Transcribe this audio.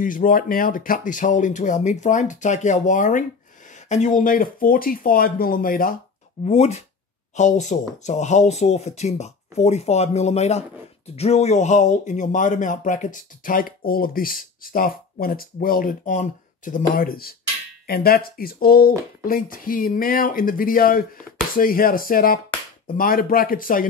Use right now to cut this hole into our midframe to take our wiring. And you will need a 45 millimeter wood hole saw. So a hole saw for timber, 45 millimeter, to drill your hole in your motor mount brackets to take all of this stuff when it's welded on to the motors. And that is all linked here now in the video to see how to set up the motor brackets so you're